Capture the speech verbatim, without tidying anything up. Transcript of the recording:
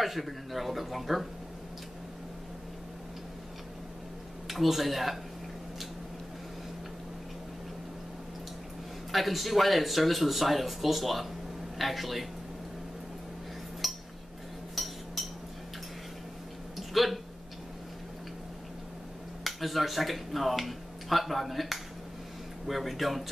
I should have been in there a little bit longer. I will say that. I can see why they serve this with a side of coleslaw, actually. It's good. This is our second um, hot dog minute where we don't.